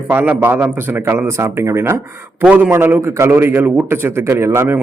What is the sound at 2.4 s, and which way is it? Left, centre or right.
A man's voice, centre.